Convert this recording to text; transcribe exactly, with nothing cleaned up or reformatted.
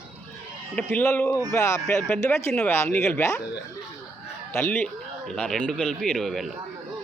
అంటే పిల్లలు పె- పె- పెద్దవా చిన్నవా? అన్నీ కలిపా? తల్లి ఇలా రెండు కలిపి ఇరవై వేలు.